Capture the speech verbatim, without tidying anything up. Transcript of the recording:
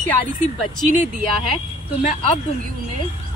प्यारी सी बच्ची ने दिया है, तो मैं अब दूंगी उन्हें।